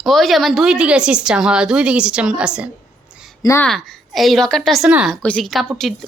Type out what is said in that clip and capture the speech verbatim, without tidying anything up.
ওই যে মানে দুই দিকে সিস্টেম হয়, দুই দিকে সিস্টেম আছে না। এই রকারটা আছে না, কইছে কি কাপড়টি।